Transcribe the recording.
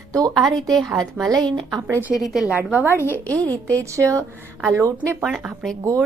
તો આ રીતે હાથમાં લઈને આપણે જે રીતે લાડવા વાળીએ એ રીતે જ આ લોટને પણ આપણે ગોળ.